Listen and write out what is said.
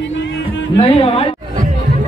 नहीं आवाज।